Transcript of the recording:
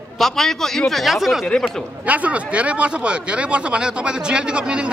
तपाईँको यहाँ सुन्नुहोस्, धेरै वर्ष भयो। यहाँ सुन्नुहोस्, धेरै वर्ष भयो। धेरै वर्ष भनेको तपाईँको जिएलटीको मिनिङ।